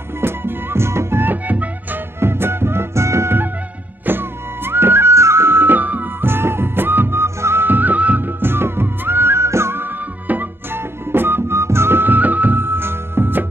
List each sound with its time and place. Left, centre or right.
0.2 s music: right
1.2 s music: right
2.1 s music: right
4.0 s music: right
5.1 s music: right
6.2 s music: right
7.2 s music: right
7.6 s music: right
9.8 s music: right
10.7 s music: right